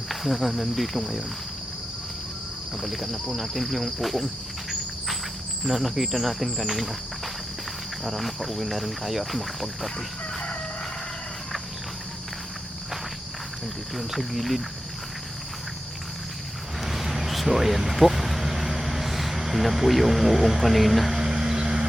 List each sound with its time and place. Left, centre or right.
0.1 s speech: centre
2.8 s speech: centre
5.6 s speech: centre
8.0 s speech: centre
13.9 s speech: centre
16.8 s a sound: centre
21.2 s a sound: centre